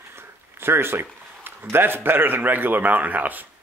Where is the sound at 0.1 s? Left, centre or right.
Right.